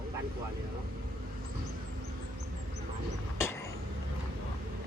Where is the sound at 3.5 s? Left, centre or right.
Centre.